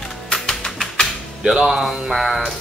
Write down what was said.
เดี๋ยวลองมา